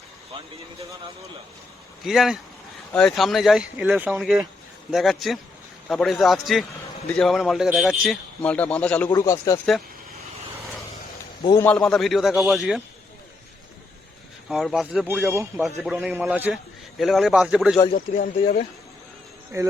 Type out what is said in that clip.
কি জানি। এই সামনে যাই, এলের সাউন্ডকে দেখাচ্ছি, তারপরে এসে আসছি ডিজে ভবনের মালটাকে দেখাচ্ছি। মালটা বাঁধা চালু করুক আস্তে আস্তে, বহু মাল বাঁধা ভিডিও দেখাবো আজকে। আর বাসুদেবপুর যাবো, বাসুদেবপুরে অনেক মাল আছে। এলে কালকে বাসুদেবপুরে জলযাত্রী আনতে যাবে। এলে।